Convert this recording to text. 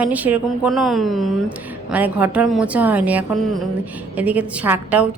হয়নি সেরকম কোনো, মানে ঘরটর মোছা হয়নি। এখন এদিকে শাকটাও।